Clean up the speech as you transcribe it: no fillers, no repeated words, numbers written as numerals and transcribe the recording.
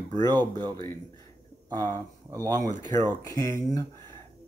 Brill Building, along with Carole King.